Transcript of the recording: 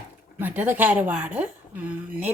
மற்றது கருவாடு.